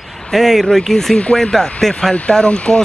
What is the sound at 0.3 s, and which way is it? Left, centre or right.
Speech, centre.